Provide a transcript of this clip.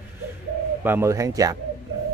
30 tháng Chạp.